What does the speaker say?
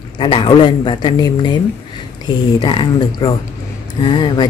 Ta đảo lên và ta nêm nếm thì ta ăn được rồi. Và.